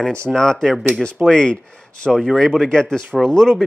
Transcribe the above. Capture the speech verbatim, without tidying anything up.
And it's not their biggest blade. So you're able to get this for a little bit.